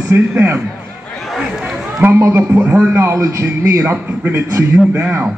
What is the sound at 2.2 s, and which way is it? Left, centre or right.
Speech, right.